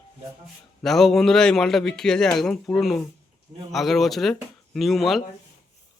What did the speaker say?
দেখো বন্ধুরা, এই মালটা বিক্রি আছে একদম পুরো আগের বছরের নিউ মাল।